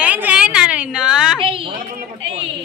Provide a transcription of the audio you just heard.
ఏం చేయను నాన్న నిన్ను?